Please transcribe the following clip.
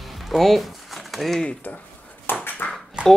Eita.